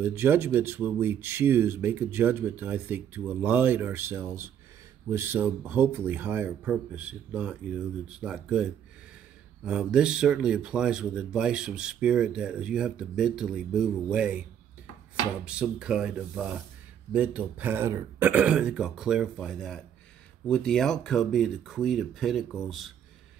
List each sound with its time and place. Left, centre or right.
0.0 s speech: centre
9.7 s speech: centre
15.4 s speech: centre